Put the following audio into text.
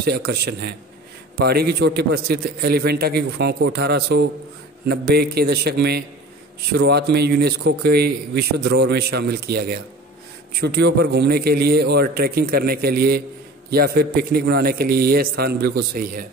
से आकर्षण है। पहाड़ी की चोटी पर स्थित एलिफेंटा की गुफाओं को 1890 के दशक में शुरुआत में यूनेस्को के विश्व धरोहर में शामिल किया गया। छुट्टियों पर घूमने के लिए और ट्रैकिंग करने के लिए या फिर पिकनिक मनाने के लिए यह स्थान बिल्कुल सही है।